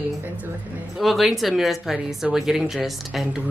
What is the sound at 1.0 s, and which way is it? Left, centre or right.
Speech, centre.